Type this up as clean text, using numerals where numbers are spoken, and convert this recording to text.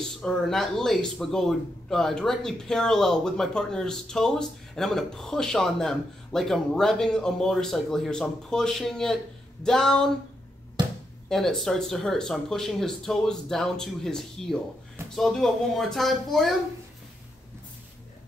Or not lace, but go directly parallel with my partner's toes, and I'm gonna push on them like I'm revving a motorcycle here. So I'm pushing it down, and it starts to hurt. So I'm pushing his toes down to his heel. So I'll do it one more time for you.